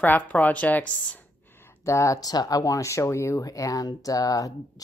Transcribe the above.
Craft projects that I want to show you and